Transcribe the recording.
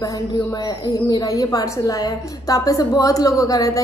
पहन रही हूँ मैं, मेरा ये पार्सल आया है। तो आप ऐसे बहुत लोगों का रहता है।